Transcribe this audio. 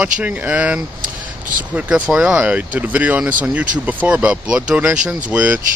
Watching, and just a quick FYI, I did a video on this on YouTube before about blood donations, which